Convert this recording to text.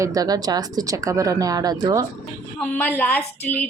ಇದ್ದಾಗ ಜಾಸ್ತಿ ಚಕ್ಕಬರನೇ ಆಡೋದು. ಅಮ್ಮ ಲಾಸ್ಟ್ಲಿ.